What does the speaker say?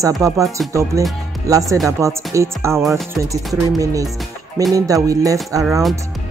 Ababa to Dublin lasted about 8 hours 23 minutes, meaning that we left around